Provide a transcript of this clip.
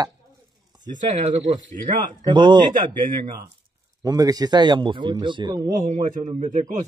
西三还是个肥啊，没，在别人啊。我们个西山也没肥没些。我和我就没得搞。